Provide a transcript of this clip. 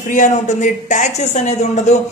Free అని ఉంటుంది, taxes అనేది ఉండదు.